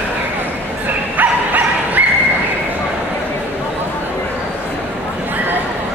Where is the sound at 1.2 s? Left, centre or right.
Right.